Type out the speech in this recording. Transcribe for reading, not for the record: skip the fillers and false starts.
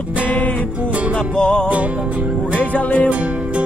Tempo na porta, o rei já leu.